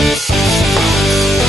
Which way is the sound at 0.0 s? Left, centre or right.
Centre.